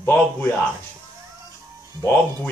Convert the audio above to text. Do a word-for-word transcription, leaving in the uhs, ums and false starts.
Babgulyás. Babgulyás.